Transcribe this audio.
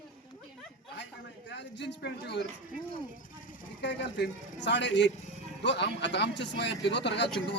आहे का नाही? ते आले जीन्स पॅन्टवर. काय घालते साडे हे आता आमच्याच वयातले धोतर घालते. तुम्हाला.